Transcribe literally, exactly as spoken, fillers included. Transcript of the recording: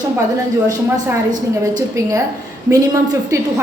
பதினஞ்சு வருஷமாக சாரீஸ் நீங்கள் வச்சுருப்பீங்க. Minimum fifty to.